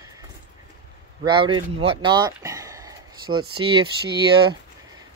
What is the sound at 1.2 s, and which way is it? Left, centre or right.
Speech, centre.